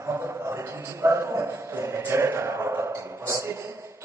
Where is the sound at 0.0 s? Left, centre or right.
Right.